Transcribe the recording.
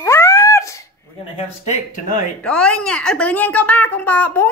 What? We're gonna have steak tonight. Trời ơi, nhà tự nhiên có ba con bò, bốn.